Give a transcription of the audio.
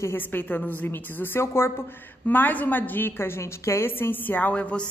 Respeitando os limites do seu corpo. Mais uma dica, gente, que é essencial, é você